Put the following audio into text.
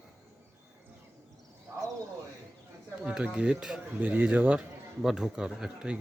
এটা গেট বেরিয়ে যাওয়ার বা ঢোকার একটাই।